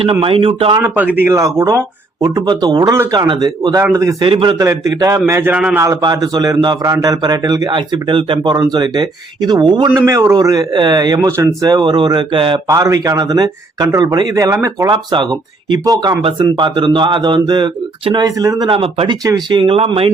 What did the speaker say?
சின்ன மைன்யூட்டான பகுதிகளாக கூட ஒட்டுமொத்த உடலுக்கானது. உதாரணத்துக்கு செரிபுரத்தில் எடுத்துக்கிட்டா மேஜரான 4 பார்ட்டு சொல்லியிருந்தோம், ஃப்ரான்டல், பெரட்டல், ஆக்சிபிட்டல், டெம்போரல்னு சொல்லிட்டு. இது ஒவ்வொன்றுமே ஒரு ஒரு எமோஷன்ஸு, ஒரு ஒரு பார்வைக்கானதுன்னு கண்ட்ரோல் பண்ணி இது எல்லாமே கொலாப்ஸ் ஆகும். இப்போ காம்பஸ்ன்னு பார்த்துருந்தோம். அதை வந்து சின்ன வயசுலேருந்து நாம படித்த விஷயங்கள்லாம் மைண்ட்.